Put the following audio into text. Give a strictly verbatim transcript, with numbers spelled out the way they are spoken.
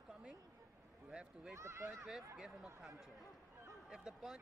Coming, you have to wave the point with, give him a gam-jeom. If the point